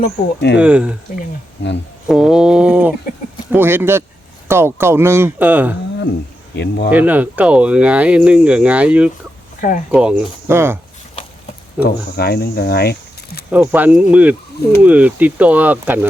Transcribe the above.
เนาะปู่ เออ เป็นยังไง นั่น โอ้ ปู่เห็นแต่ 991 เออ นั่น เห็นบ่ เห็นแล้ว เก้าก็หงาย หนึ่งก็หงายอยู่ ค่ะ กอง เออ เก้าก็หงาย หนึ่งก็หงาย เออ ฝันมื้อติดต่อกันน่ะ